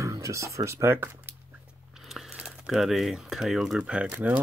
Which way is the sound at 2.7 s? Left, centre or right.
Centre.